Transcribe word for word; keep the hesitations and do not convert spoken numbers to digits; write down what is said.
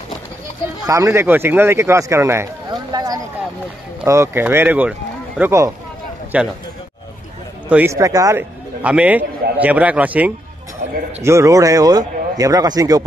सामने देखो, सिग्नल लेके क्रॉस करना है। Okay, very good, रुको, चलो। तो इस प्रकार हमें जेब्रा क्रॉसिंग जो रोड है वो जेब्रा क्रॉसिंग के ऊपर।